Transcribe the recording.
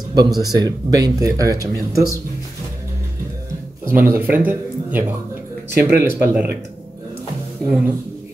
Vamos a hacer 20 agachamientos. Las manos al frente y abajo. Siempre la espalda recta. 1.